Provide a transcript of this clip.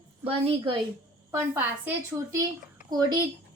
બની ગઈ, પણ પાસે છૂટી કોડી.